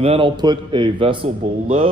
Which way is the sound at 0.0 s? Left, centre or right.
Centre.